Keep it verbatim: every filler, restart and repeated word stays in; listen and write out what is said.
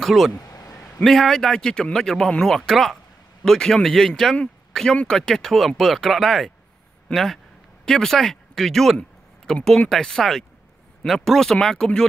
ខ្លួននេះហើយដែលជាចំណុចរបស់មនុស្សអាក្រក់ដូចខ្ញុំនិយាយអញ្ចឹងខ្ញុំក៏ចេះធ្វើអំពើអាក្រក់ដែរណាជាពិសេសគឺយួនកំពុងតែសើចណាព្រោះសមាគមយួន។